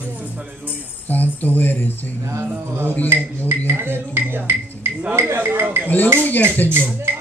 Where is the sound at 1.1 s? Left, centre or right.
Left.